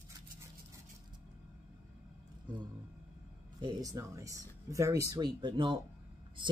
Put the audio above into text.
It is nice. Very sweet, but not.